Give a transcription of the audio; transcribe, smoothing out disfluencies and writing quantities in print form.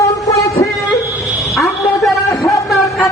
করেছি, আমরা যারা সরকার।